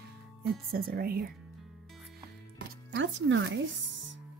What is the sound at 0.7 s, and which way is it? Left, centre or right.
Speech, right.